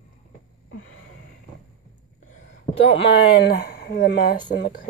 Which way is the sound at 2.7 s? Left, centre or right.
Left.